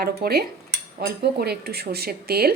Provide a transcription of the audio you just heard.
তার উপরে অল্প করে একটু সর্ষের তেল।